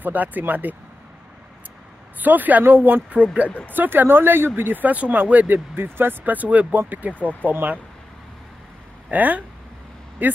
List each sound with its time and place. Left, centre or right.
0.0 s speech: right
2.1 s speech: right
3.4 s speech: left
3.7 s speech: right
5.8 s speech: right
9.1 s speech: right